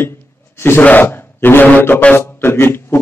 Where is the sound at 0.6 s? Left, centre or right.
Left.